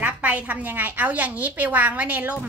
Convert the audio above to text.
รับไปทำยังไง เอาอย่างนี้ไปวางไว้ในร่ม